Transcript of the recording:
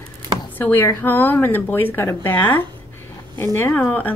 So we are home and the boys got a bath. And now